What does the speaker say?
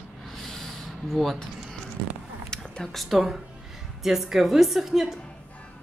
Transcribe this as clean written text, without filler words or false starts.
Вот. Так что детская высохнет.